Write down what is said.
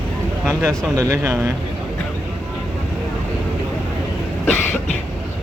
നല്ല രസമുണ്ടല്ലേ ശ്യാമേ?